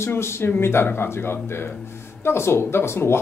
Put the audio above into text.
中心みたいな感じがあって、なんかそうだからその。